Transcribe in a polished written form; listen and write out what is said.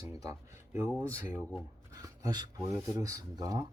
이거 보세요. 이거 다시 보여드리겠습니다.